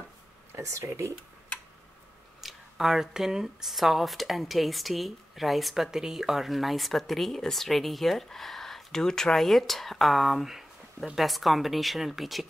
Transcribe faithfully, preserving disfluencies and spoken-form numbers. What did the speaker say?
Is ready. Our thin, soft and tasty rice pathiri or nice pathiri is ready here. Do try it. Um, the best combination will be chicken.